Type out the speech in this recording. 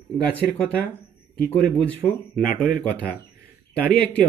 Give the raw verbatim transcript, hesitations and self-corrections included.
গাছের কথা, কি করে বুঝবো নাটোরের কথা, তারই একটি।